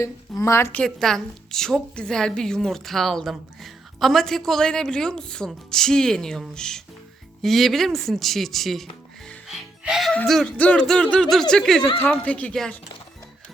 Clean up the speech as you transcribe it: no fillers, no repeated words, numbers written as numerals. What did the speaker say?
Marketten çok güzel bir yumurta aldım. Ama tek olay ne biliyor musun? Çiğ yeniyormuş. Yiyebilir misin çiğ çiğ? Dur dur dur dur dur, çok heyecanlı. Tamam peki gel.